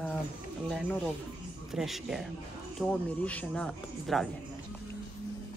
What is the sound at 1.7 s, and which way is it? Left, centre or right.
Speech, centre.